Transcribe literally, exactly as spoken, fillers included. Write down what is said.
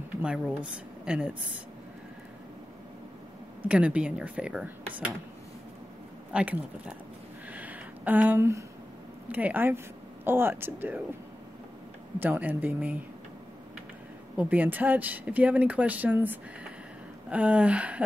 my rules, and it's gonna be in your favor. So I can live with that. Um, okay, I've a lot to do. Don't envy me. We'll be in touch if you have any questions. Uh,